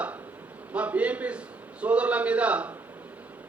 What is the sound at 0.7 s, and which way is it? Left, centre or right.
A man's voice, centre.